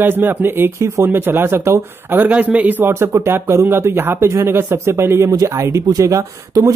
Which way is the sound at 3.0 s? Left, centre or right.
Right.